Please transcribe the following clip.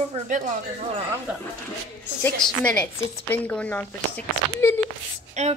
For a bit longer. Hold on, I'm gonna. 6 minutes. It's been going on for 6 minutes.